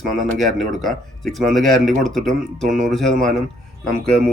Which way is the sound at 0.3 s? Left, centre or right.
Centre.